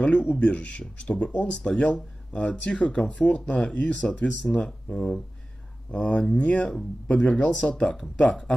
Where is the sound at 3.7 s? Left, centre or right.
Left.